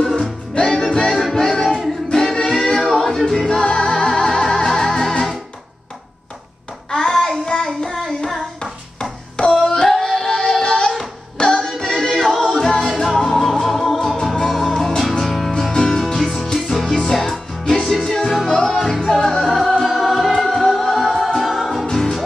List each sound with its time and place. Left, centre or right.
0.7 s music: centre
6.9 s music: centre
7.6 s child singing: centre
8.4 s hands: centre
9.5 s music: centre
15.5 s music: centre
18.5 s music: centre
18.8 s music: centre